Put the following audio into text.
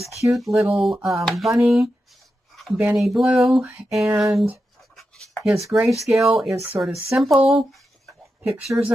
Cute little bunny, Benny Blue, and his grayscale is sort of simple. Pictures